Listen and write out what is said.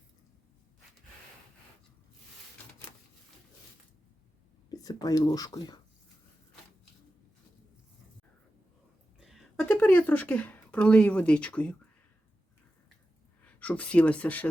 Підсипаю ложкою. А тепер я трошки пролию водичкою, щоб всілася ще.